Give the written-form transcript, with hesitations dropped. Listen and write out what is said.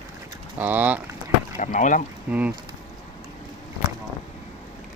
Đó. Cầm nổi lắm. Ừ.